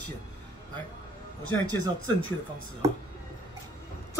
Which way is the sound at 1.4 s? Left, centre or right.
Left.